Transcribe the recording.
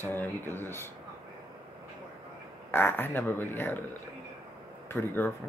Saying? We could just, I never really had a pretty girlfriend.